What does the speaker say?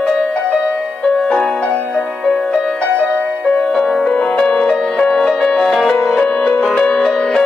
(no speech)